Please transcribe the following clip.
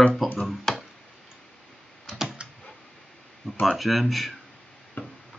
I've put them. Apply change.